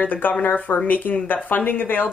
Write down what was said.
The governor for making that funding available.